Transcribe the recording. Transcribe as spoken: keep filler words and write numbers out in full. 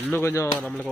இன்னும் கொஞ்சம் நம்மளுக்கு.